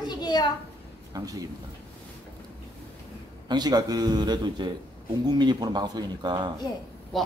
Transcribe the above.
형식이에요. 형식입니다. 형식아, 그래도 이제 온 국민이 보는 방송이니까 예.